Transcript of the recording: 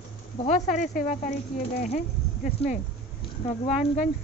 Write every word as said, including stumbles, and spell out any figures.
बहुत सारे सेवा कार्य किए गए हैं, जिसमें भगवानगंज।